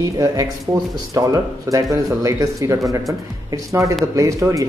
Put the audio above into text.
Need a Xposed Installer. So that one is the latest 3.1.1. It's not in the Play Store. You